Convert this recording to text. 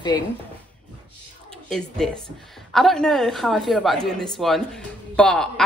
Thing is this. I don't know how I feel about doing this one, but